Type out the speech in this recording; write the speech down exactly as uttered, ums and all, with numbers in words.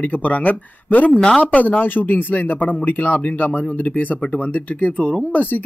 நடிக்க போறாங்க. வெறும் நாற்பது நாள் ஷூட்டிங்ஸ்ல இந்த படம் முடிக்கலாம் அப்படின்ற மாதிரி வந்துட்டு பேசப்பட்டு வந்துட்டு இருக்கு. ஸோ ரொம்ப சீக்கிரம்.